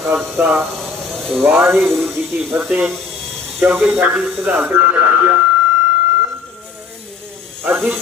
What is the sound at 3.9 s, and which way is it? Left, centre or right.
Speech, right.